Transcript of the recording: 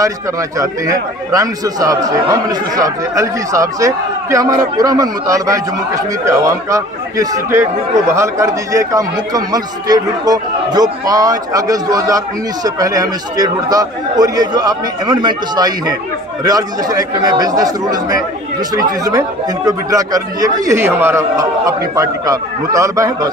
गुजारिश करना चाहते हैं प्राइम मिनिस्टर साहब से, होम मिनिस्टर साहब से, LG साहब से कि हमारा पुरअमन मुतालबा है जम्मू कश्मीर के अवाम का कि स्टेटहुड को बहाल कर दीजिएगा, मुकम्मल स्टेटहुड को जो 5 अगस्त 2019 से पहले हमें स्टेटहुड था। और ये जो आपने अमेंडमेंट्स लाई हैं रिऑर्गेनाइजेशन एक्ट में, बिजनेस रूल्स में, दूसरी चीज़ों में, इनको विड्रा कर लीजिएगा। यही हमारा अपनी पार्टी का मुतालबा है। बस।